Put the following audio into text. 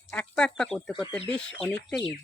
এক পা এক পা করতে করতে বেশ অনেকটাই এগিয়ে।